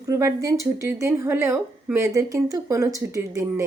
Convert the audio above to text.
শুক্রবার দিন ছুটির দিন হলেও মেয়েদের কিন্তু কোনো ছুটির দিন নেই।